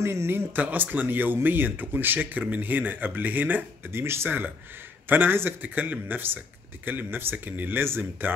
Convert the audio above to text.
ان انت أصلا يوميا تكون شاكر من هنا قبل هنا، دي مش سهلة. فأنا عايزك تكلم نفسك، تكلم نفسك ان لازم.